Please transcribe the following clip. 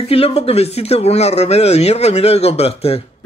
Qué quilombo que me hiciste por una remera de mierda, mirá que compraste.